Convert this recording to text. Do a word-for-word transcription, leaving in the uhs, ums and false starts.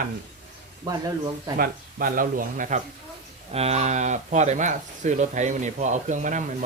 บ้านแล้วหลวงใส่ บ้านบ้านเราหลวงนะครับ อ่าพ่อได้มาซื้อรถไถวันนี้พ่อเอาเครื่องมานำแม่นบ่